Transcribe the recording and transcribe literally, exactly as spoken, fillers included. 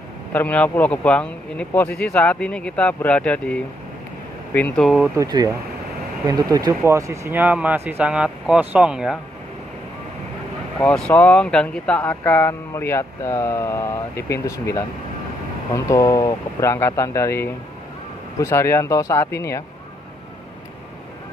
Terminal Pulo Gebang. Ini posisi saat ini kita berada di pintu tujuh ya. Pintu tujuh posisinya masih sangat kosong ya. Kosong, dan kita akan melihat eh, di pintu sembilan untuk keberangkatan dari bus Haryanto saat ini ya.